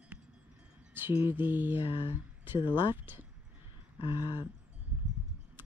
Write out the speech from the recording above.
To the left.